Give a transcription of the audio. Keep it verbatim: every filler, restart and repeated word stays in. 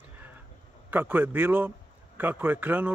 Kako je bilo, kako je krenulo.